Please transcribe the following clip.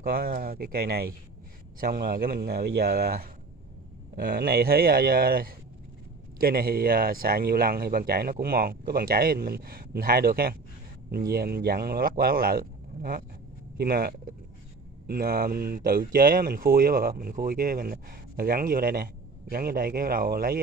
Có cái cây này xong rồi cái mình bây giờ cái này thấy cây này thì xài nhiều lần thì bàn chải nó cũng mòn, cái bàn chải thì mình thay được ha, mình về mình dặn lắc qua lắc lại đó. Khi mà mình tự chế mình khui á bà con, mình khui cái mình gắn vô đây nè, gắn vô đây cái đầu lấy.